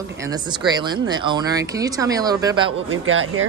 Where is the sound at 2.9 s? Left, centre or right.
Right.